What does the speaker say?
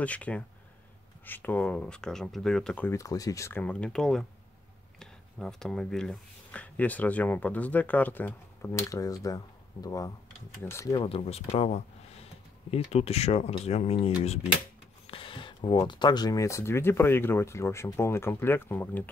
Что, скажем, придает такой вид классической магнитолы на автомобиле. Есть разъемы под SD карты, под microSD 2, один слева, другой справа. И тут еще разъем мини-USB. Вот. Также имеется DVD-проигрыватель, в общем, полный комплект.